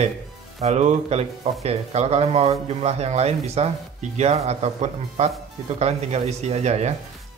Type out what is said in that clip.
Lalu klik OK. Kalau kalian mau jumlah yang lain bisa 3 ataupun 4, itu kalian tinggal isi aja ya.